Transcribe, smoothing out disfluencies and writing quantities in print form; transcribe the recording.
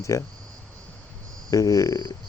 E,